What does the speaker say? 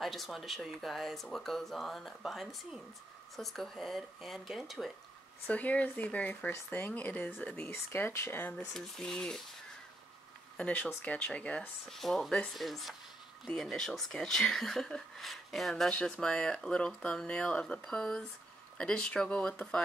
I just wanted to show you guys what goes on behind the scenes. So let's go ahead and get into it. So here is the very first thing. It is the sketch, and this is the initial sketch, I guess. Well, this is the initial sketch. And that's just my little thumbnail of the pose. I did struggle with the